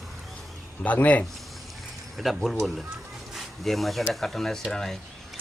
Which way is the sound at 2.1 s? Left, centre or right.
Centre.